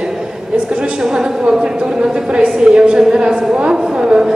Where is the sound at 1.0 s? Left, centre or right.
Centre.